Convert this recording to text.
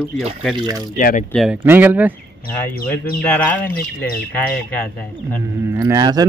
ઉપયોગ કરીએ આવું ક્યારેક ક્યારેક, નહીં કલ્પેશ? હા, એ વજનદાર આવે ને એટલે ઘાયે ઘા જાય. અને આ છે.